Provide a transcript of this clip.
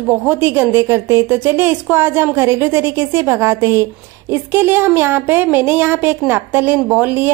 बहुत ही गंदे करते हैं। तो चलिए इसको आज हम घरेलू तरीके से भगाते हैं। इसके लिए हम यहाँ पे मैंने यहाँ पे एक नैप्थलीन बॉल लिया।